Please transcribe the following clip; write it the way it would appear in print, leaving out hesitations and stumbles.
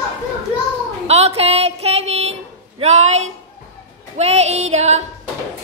Okay, Kevin, Roy, where is the